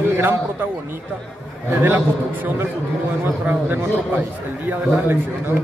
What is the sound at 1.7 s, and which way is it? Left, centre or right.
A man's voice, right.